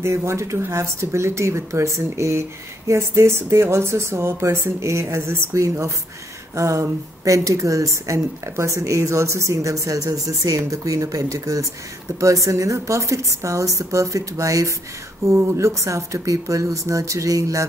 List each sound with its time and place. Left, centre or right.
0.0 s a woman's voice: right
15.2 s a woman's voice: right